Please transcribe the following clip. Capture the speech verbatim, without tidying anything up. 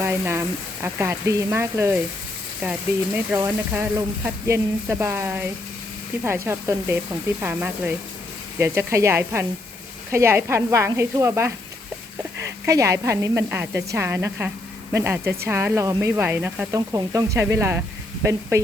ว่ายน้ำอากาศดีมากเลย อากาศดีไม่ร้อนนะคะ ลมพัดเย็นสบาย พี่พาชอบต้นเดฟของพี่พามากเลย เดี๋ยวจะขยายพันธุ์ ขยายพันธุ์วางให้ทั่วบ้าน ขยายพันธุ์นี้มันอาจจะช้านะคะ มันอาจจะช้ารอไม่ไหวนะคะ ต้องคงต้องใช้เวลาเป็นปี